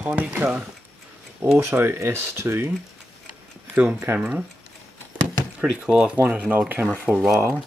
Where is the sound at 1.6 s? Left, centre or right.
Right.